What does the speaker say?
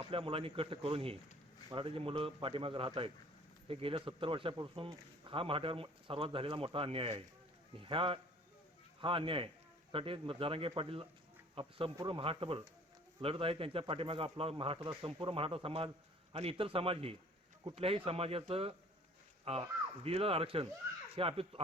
आपल्या मुलांनी कष्ट करूनही मराठीची मुलं पाठीमागे राहत आहेत. हे गेल्या 70 वर्षापासून हा मराठ्यावर सर्वात झालेला मोठा अन्याय आहे. हा अन्यायसाठी जरांगे पाटील संपूर्ण महाराष्ट्रभर लढत आहे. त्यांच्या पाठीमागं आपला महाराष्ट्राचा संपूर्ण मराठा समाज आणि इतर समाजही कुठल्याही समाजाचं दिलेलं आरक्षण हे.